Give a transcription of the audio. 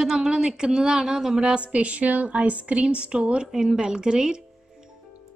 നമ്മൾ നിൽക്കുന്നതാണ് നമ്മുടെ special ice cream store in Belgrade.